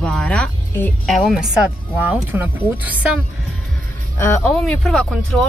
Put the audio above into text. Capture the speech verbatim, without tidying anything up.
Bara i evo me sad u autu, na putu sam. E, ovo mi je prva kontrola.